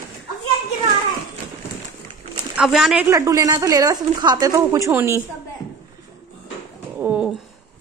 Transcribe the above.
अब यहाँ एक लड्डू लेना है तो ले लो, वैसे तुम खाते तो हो कुछ हो नहीं। ओ।